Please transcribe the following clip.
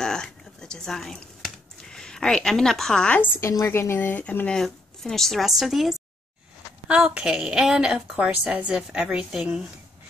The design. All right, I'm going to pause and I'm going to finish the rest of these. Okay, and of course, as if everything